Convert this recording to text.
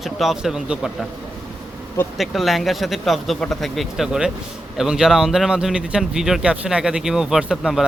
Tops এবং দোপাট্টা, প্রত্যেকটা লেহেঙ্গার সাথে টপস দোপাট্টা থাকবে এক্সট্রা করে। এবং যারা অনলাইনের মাধ্যমে নিতে চান, ভিডিওর ক্যাপশনে একাধিক imo WhatsApp number.